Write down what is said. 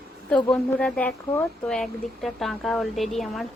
তো বন্ধুরা দেখো, তো একদিকটা টাকা অলরেডি আমার।